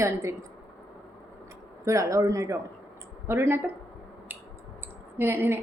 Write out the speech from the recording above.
Ntri. Sudah, Arunachal. Arunachal. Nenek, nenek.